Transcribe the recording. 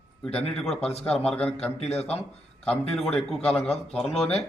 వీటన్నిటి కూడా పరిష్కార మార్గానికి కమిటీలు వేస్తాం. కమిటీలు కూడా ఎక్కువ కాలం కాదు, త్వరలోనే.